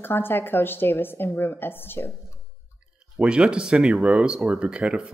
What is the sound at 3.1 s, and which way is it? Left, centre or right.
Speech, centre.